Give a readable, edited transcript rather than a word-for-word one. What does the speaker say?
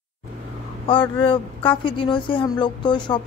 और काफ़ी दिनों से हम लोग तो शॉपिंग।